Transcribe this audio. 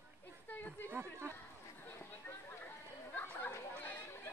液体がついてる。